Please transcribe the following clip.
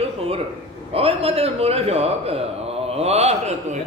Moura. Olha, o Matheus Moura joga. Ó, Antônio.